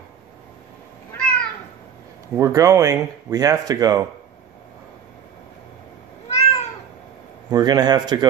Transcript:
We're going. We have to go. We're gonna have to go.